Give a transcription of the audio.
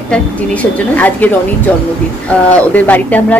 একটা জিনিসের জন্য। আজকে রনির জন্মদিন, ওদের বাড়িতে আমরা।